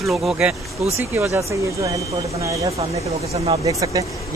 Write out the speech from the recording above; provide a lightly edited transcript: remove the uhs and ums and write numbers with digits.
लोग हो गए, तो उसी की वजह से ये जो हेलीपैड बनाया गया सामने के लोकेशन में आप देख सकते हैं।